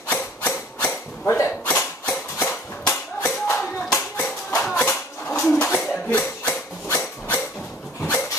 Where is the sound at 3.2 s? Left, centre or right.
Left.